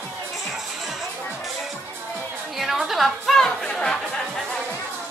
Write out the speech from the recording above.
Iya, nama tuh lapar.